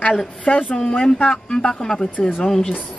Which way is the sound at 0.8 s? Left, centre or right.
Centre.